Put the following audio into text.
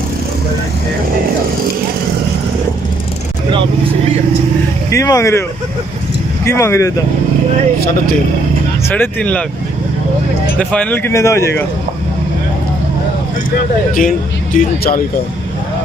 की मांग रहे हो? की मांग रहे हो? 3.5। 3.5 लाख। तो फाइनल कितने का हो जाएगा? 3.40 का।